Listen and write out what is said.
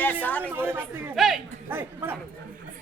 சாமி. ஏய், போடா.